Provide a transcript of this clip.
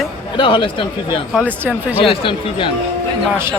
এটা Holstein Friesian. Holstein Friesian. Holstein Friesian. মাশাআল্লাহ।